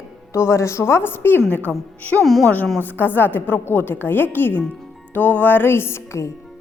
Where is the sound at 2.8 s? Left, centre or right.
Left.